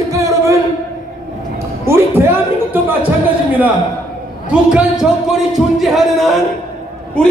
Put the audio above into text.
여러분? 우리 대한민국도 마찬가지입니다. 북한 정권이 존재하는 한 우리